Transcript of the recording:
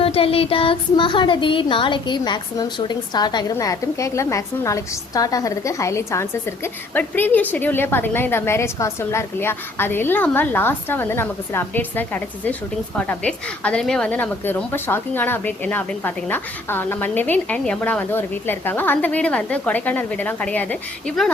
Delhi tax Mahanadi நாளைக்கு maximum shooting start ஆகிரும். நான் யார்ட்டும் கேட்கல. மேக்ஸிமம் நாளைக்கு ஸ்டார்ட் ஆகிறதுக்கு ஹைலி சான்சஸ் இருக்குது. பட் ப்ரீவியஸ் ஷெடியூல்லே பார்த்தீங்கன்னா இந்த மேரேஜ் காஸ்டியூம்லாம் இருக்கு இல்லையா, அது இல்லாமல் லாஸ்ட்டாக வந்து நமக்கு சில அப்டேட்ஸ்லாம் கிடச்சிச்சு, shooting spot updates. அதுலேயுமே வந்து நமக்கு ரொம்ப ஷாக்கிங்கான அப்டேட் என்ன அப்படின்னு பார்த்தீங்கன்னா, நம்ம நிவின் அண்ட் யமுனா வந்து ஒரு வீட்டில் இருக்காங்க. அந்த வீடு வந்து கொடைக்கானல் வீடெல்லாம் கிடையாது. இவ்வளோ.